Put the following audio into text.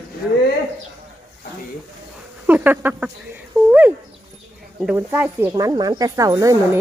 อุ้ย โดนทรายเสกมันๆ แต่เช้าเลยมื้อนี้